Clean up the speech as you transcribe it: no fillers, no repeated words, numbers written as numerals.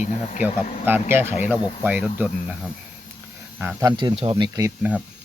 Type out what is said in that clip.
นะครับ เกี่ยวกับการแก้ไขระบบไฟรถยนต์นะครับ หากท่านชื่นชอบในคลิปนะครับ